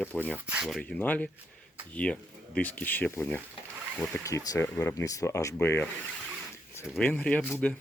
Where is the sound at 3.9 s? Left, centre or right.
Centre.